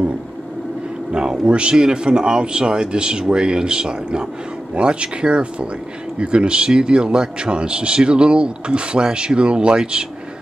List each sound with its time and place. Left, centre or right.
1.1 s speech: centre